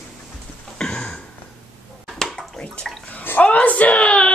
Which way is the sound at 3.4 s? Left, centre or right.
Left.